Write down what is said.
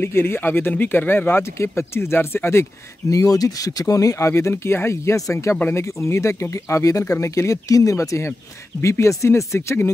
के लिए आवेदन भी कर रहे हैं। राज्य के 25,000 से अधिक नियोजित शिक्षकों ने आवेदन किया है। यह संख्या बढ़ने की उम्मीद है क्योंकि आवेदन करने के लिए 3 दिन बचे हैं। बीपीएससी ने शिक्षक।